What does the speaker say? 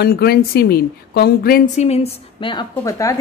Congruency means मैं आपको बता।